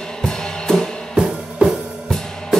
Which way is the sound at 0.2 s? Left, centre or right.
Centre.